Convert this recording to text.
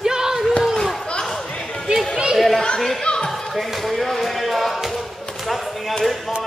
Spela fritt. Tänk på att göra era satsningar, utmana.